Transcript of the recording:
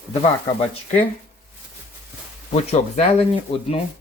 Два кабачки, пучок зелені, одну